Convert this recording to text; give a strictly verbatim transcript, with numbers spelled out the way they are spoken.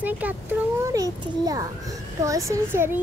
എനിക്ക് അത്രയോ റേറ്റ് ഇല്ല. ടോയ്സിന് ചെറിയ.